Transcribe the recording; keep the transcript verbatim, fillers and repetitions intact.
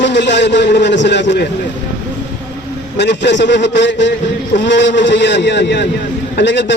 എന്ന് നമ്മൾ മനസ്സിലാക്കുകയാണ്. മനുഷ്യ സമൂഹത്തെ ഉന്മൂലനം ചെയ്യാൻ അല്ലെങ്കിൽ.